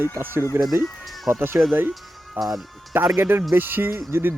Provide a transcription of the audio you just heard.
কাজ শুরু করে দিই, হতাশ হয়ে যাই। আর টার্গেটের বেশি যদি